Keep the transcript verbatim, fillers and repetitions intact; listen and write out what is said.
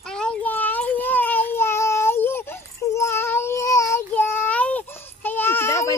Dah.